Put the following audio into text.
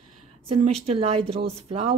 Se numește Light Rose Flower.